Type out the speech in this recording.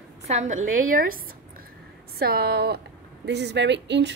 Some layers. So this is very interesting.